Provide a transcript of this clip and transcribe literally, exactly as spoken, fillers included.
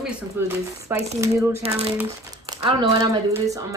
Let me just include this spicy noodle challenge. I don't know when I'm gonna do this on my